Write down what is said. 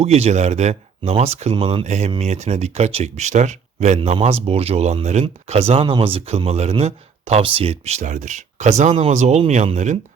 Bu gecelerde namaz kılmanın ehemmiyetine dikkat çekmişler ve namaz borcu olanların kaza namazı kılmalarını tavsiye etmişlerdir. Kaza namazı olmayanların